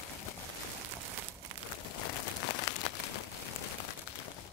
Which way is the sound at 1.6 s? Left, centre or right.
Left.